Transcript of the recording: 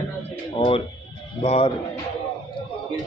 और बाहर।